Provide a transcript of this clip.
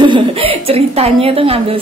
Ceritanya itu ngambil.